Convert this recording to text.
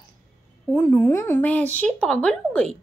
Oh no, मैं ऐसी पागल हो गई।